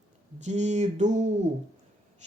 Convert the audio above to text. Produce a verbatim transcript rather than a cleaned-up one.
Діду.